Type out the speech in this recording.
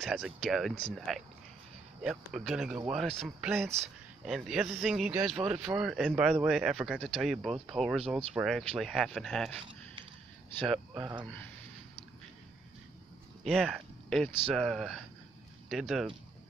How's it going tonight? Yep, we're gonna go water some plants. And the other thing you guys voted for, and by the way, I forgot to tell you, both poll results were actually half and half. So, yeah, it's, did the